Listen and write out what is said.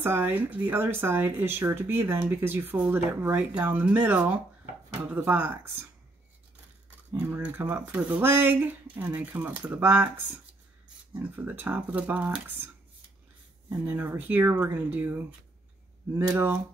Side, the other side is sure to be then, because you folded it right down the middle of the box. And we're going to come up for the leg and then come up for the box and for the top of the box. And then over here, we're going to do middle.